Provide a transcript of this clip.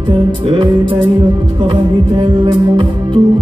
Öitä, jotka vähitellen muuttuu.